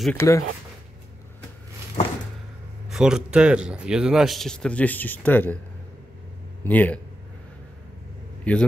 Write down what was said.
Zwykle Forterra 1144. Nie.